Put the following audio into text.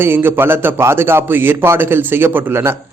இங்கு பலத்த பாதுகாப்பு ஏற்பாடுகள் செய்யப்பட்டுள்ளன.